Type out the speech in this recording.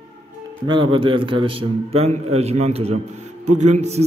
Merhaba değerli kardeşlerim, ben Ercüment Hocam. Bugün siz